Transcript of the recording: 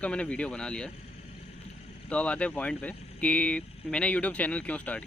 का मैंने वीडियो बना लिया है, तो अब आते हैं पॉइंट पे कि मैंने यूट्यूब चैनल क्यों स्टार्ट।